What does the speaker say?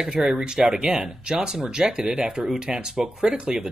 Secretary reached out again. Johnson rejected it after U Thant spoke critically of the